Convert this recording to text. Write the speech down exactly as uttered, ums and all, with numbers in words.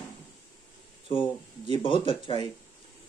सो ये बहुत अच्छा है।